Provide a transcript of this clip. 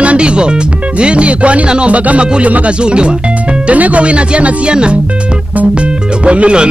Na ndivo yini kwani na nomba kama kulyo makasungiwa teneko wina ciana ciana. 18.